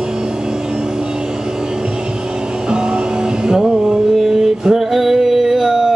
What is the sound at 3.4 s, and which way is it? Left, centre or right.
Music, right.